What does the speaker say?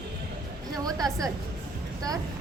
हे होत असेल तर.